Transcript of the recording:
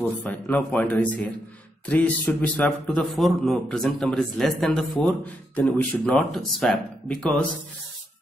4, 5. Now pointer is here. 3 should be swapped to the 4. No, present number is less than the 4, then we should not swap, because